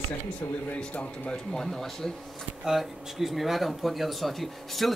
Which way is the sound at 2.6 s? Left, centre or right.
Centre.